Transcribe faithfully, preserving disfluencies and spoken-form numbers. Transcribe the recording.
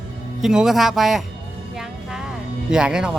กินหมูกระทะไป ยังค่ะ อยากแน่นอน.